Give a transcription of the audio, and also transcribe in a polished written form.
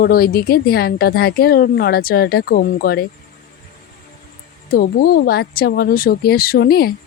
ওর ওইদিকে ধ্যানটা থাকে আর ওর নড়াচড়াটা কম করে। তবুও বাচ্চা মানুষ, ওকে আর শোনে?